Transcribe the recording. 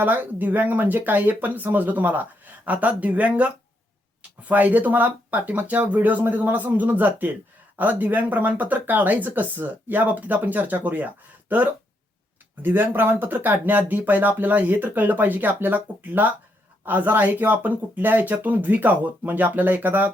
दिव्यांग म्हणजे काय हे पण समजलं तुम्हाला. आता दिव्यांग फायदे तुम्हाला पाठीमागच्या व्हिडिओजमध्ये तुम्हाला समजूनच जातील. आता दिव्यांग प्रमाणपत्र काढायचं कसं या बाबतीत आपण चर्चा करूया. तर दिव्यांग प्रमाणपत्र काढण्याआधी पहिला आपल्याला हे तर कळलं पाहिजे की आपल्याला कुठला आजार आहे किंवा आपण कुठल्या याच्यातून वीक आहोत. म्हणजे आपल्याला एखादा